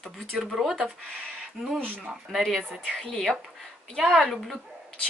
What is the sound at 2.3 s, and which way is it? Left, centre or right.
Speech, centre.